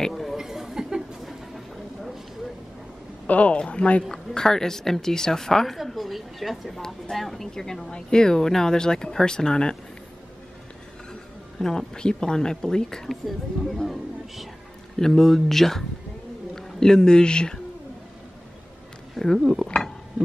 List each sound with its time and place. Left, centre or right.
0.1 s chatter: centre
0.4 s a sound: centre
3.3 s speech: left
4.1 s speech: centre
11.5 s speech: centre
13.1 s speech: centre
15.0 s speech: centre
19.1 s speech: centre